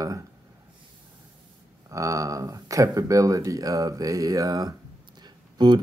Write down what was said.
capability of a boot.